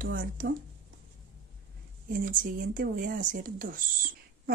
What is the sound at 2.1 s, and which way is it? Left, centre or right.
Speech, right.